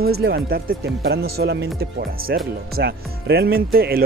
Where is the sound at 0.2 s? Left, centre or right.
Right.